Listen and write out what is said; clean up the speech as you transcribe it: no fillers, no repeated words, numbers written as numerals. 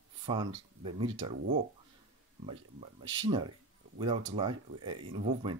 Fund the military war machinery without involvement.